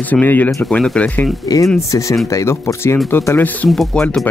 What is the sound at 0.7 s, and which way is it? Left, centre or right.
Speech, centre.